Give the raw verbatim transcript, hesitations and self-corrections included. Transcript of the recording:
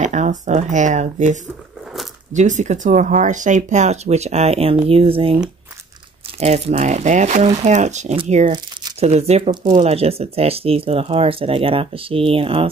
I also have this Juicy Couture heart-shaped pouch, which I am using as my bathroom pouch. And here to the zipper pull, I just attached these little hearts that I got off of Shein.